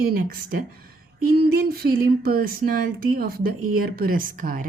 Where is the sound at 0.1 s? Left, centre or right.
Right.